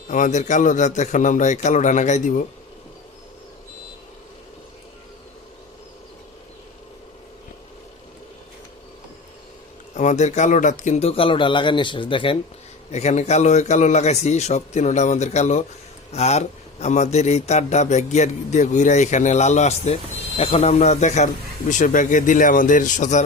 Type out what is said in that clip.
আমাদের কালো দাঁত এখন আমরা এই কালোটা লাগাই দিব। আমাদের কালোটা কিন্তু কালোটা লাগানো শেষ। দেখেন এখানে কালো কালো লাগাইছি, সব তিনোটা আমাদের কালো। আর আমাদের এই তারটা ব্যাগ গিয়ার দিয়ে ঘুরে এখানে লালও আসছে। এখন আমরা দেখার বিষয় ব্যাগে দিলে আমাদের সচার।